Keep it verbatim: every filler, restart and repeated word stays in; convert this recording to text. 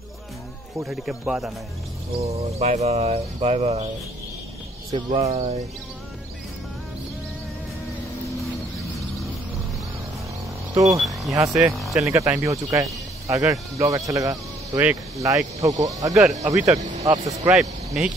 Four thirty के बाद आना है। और bye bye bye bye से बाय। तो यहाँ से चलने का टाइम भी हो चुका है। अगर ब्लॉग अच्छा लगा तो एक लाइक ठोको, अगर अभी तक आप सब्सक्राइब नहीं।